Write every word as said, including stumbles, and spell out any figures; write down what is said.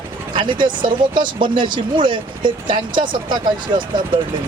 आणि ते सर्वकष बनण्याची मुळे हे त्यांच्या सत्ताकांशी असण्यात दडलेली.